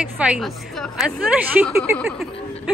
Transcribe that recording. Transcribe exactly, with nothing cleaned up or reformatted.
Fine. Asal.